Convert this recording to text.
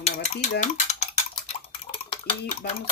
Una batida y vamos.